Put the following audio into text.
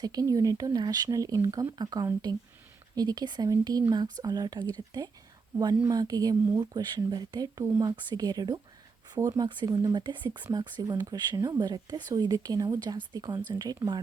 Second unit national income accounting. ಇದಕ್ಕೆ 17 marks allot ಆಗಿರುತ್ತೆ. 1 ಮಾರ್ಕಿಗೆ ಮೂರು ಕ್ವೆಶನ್ ಬರುತ್ತೆ, 2 ಮಾರ್ಕ್ಸಿಗೆ ಎರಡು, 4 ಮಾರ್ಕ್ಸಿಗೆ ಒಂದು ಮತ್ತು 6 ಮಾರ್ಕ್ಸಿಗೆ ಒಂದು ಕ್ವೆಶನು ಬರುತ್ತೆ. ಸೊ ಇದಕ್ಕೆ ನಾವು ಜಾಸ್ತಿ ಕಾನ್ಸಂಟ್ರೇಟ್.